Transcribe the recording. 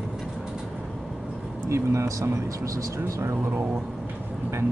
Even though some of these resistors are a little bendy.